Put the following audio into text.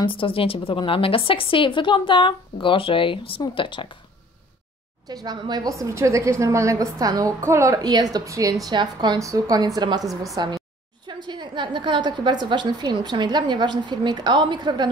To zdjęcie, bo to wygląda mega sexy, wygląda gorzej, smuteczek. Cześć Wam, moje włosy wróciły do jakiegoś normalnego stanu. Kolor jest do przyjęcia, w końcu, koniec dramatu z włosami. Wrzuciłam dzisiaj na kanał taki bardzo ważny film, przynajmniej dla mnie ważny filmik o.